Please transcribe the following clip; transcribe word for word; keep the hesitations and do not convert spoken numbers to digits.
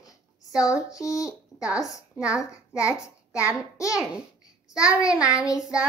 So he does not let them in. Sorry, Mommy. Sorry.